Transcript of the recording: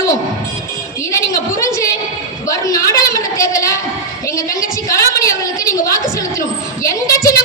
இதை நீங்க புரிஞ்சு வரும் நாடாளுமன்ற தேர்தலை எங்க தங்கச்சி கலாமணி அவர்களுக்கு நீங்க வாக்கு செலுத்தணும். எந்த சின்னம்.